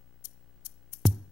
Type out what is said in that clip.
(no speech)